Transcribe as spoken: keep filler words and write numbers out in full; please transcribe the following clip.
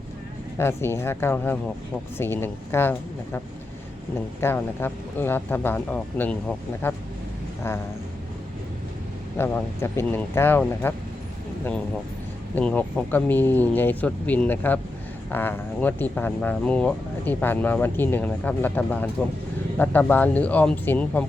ห้าสี่ห้าเก้าห้าหกหกสี่หนึ่งเก้านะครับ หนึ่งเก้านะครับ รัฐบาลออกหนึ่งหกนะครับ อ่า ระวังจะเป็นหนึ่งเก้านะครับ หนึ่งหก หนึ่งหกผมก็มีในชุดวินนะครับอ่างวดที่ผ่านมาเมื่อที่ผ่านมาวันที่หนึ่งนะครับ รัฐบาลผมรัฐบาลหรือออมสินผม